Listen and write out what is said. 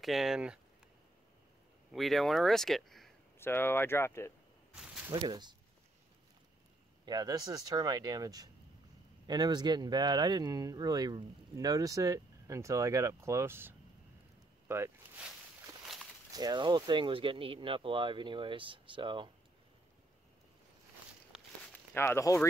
And we didn't want to risk it, so I dropped it. Look at this. Yeah, this is termite damage. And it was getting bad. I didn't really notice it until I got up close. But yeah, the whole thing was getting eaten up alive anyways, so. The whole